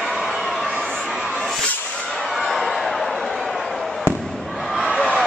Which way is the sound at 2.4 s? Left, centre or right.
Centre.